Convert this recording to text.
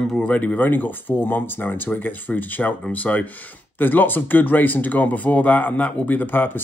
Already. We've only got 4 months now until it gets through to Cheltenham. So there's lots of good racing to go on before that, and that will be the purpose.